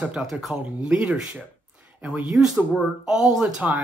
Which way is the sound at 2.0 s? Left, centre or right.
Right.